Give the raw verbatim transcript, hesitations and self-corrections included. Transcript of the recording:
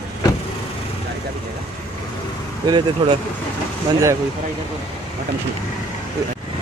ले लेते थोड़ा, बन जाए कोई।